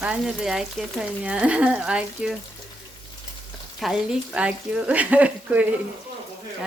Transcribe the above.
마늘을 얇게 썰면 와규 갈릭 와규 구이.